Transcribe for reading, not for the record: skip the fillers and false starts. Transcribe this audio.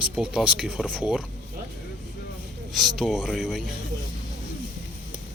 Полтавський фарфор 100 гривень.